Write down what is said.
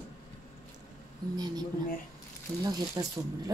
เบิ่งแน่นี่ เบิ่งแน่ เบิ่งลาวเฮ็ดผสม